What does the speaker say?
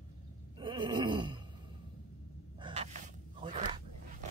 Holy crap.